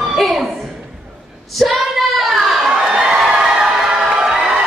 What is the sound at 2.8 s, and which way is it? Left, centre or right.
Crowd, centre.